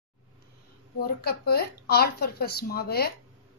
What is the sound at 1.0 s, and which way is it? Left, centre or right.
Speech, left.